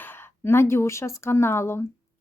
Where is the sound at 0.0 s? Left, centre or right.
Left.